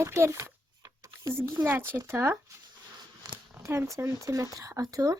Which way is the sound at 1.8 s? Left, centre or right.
Right.